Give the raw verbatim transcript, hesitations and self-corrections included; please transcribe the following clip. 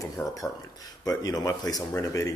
From her apartment. But, you know, my place, I'm renovating.